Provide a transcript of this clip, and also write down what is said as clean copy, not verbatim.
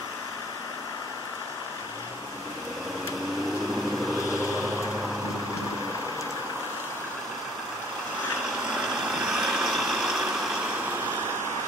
(no speech)